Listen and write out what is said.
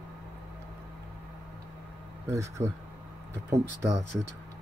Basically, the pump started.